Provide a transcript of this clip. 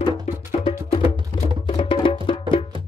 (no speech)